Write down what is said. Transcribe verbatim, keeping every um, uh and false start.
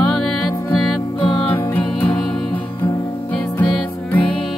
All that's left for me is this ring.